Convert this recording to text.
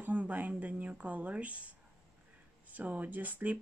Combine the new colors. So just leave.